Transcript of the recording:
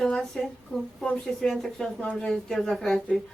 Синку, помсті свята ksiądz mam, że za.